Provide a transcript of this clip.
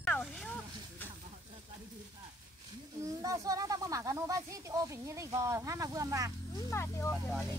Ndau suon naaiv daaih mbuo mangc gaax nor, baac cingx diuh o bieqc nyei lingh mborqc hnangv maaih wuom waac. Mv maaih diuh o bieqc lingh.